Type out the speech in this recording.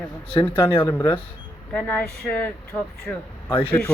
Seni tanıyalım biraz. Ben Ayşe Topçu. Ayşe.